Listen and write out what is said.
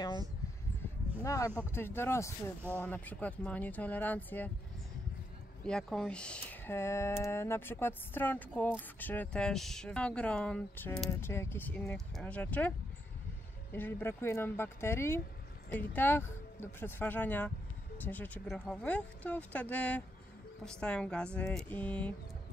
No albo ktoś dorosły, bo na przykład ma nietolerancję jakąś, na przykład strączków, czy też winogron, czy jakichś innych rzeczy. Jeżeli brakuje nam bakterii w jelitach do przetwarzania rzeczy grochowych, to wtedy powstają gazy i